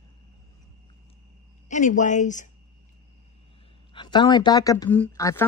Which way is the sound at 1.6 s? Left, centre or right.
Centre.